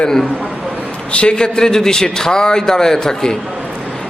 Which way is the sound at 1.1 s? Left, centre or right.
Left.